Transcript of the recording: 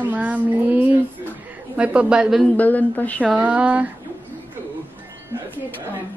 Mami. May pabalon-balon pa siya. Cute, oh.